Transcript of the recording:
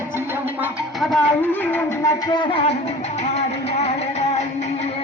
அம்மா அத அள்ளி உன்ன போடாது ஆடுகாளி.